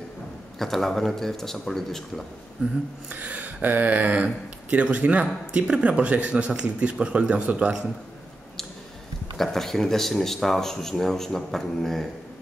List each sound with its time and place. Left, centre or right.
0.6 s speech: centre
2.6 s speech: centre
9.4 s speech: centre